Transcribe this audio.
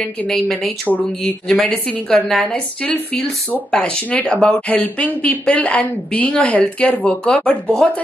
कि नहीं, मैं नहीं छोड़ूंगी, मुझे मेडिसिन ही करना है, and I still feel so passionate about helping people and being a health care worker, but बहुत।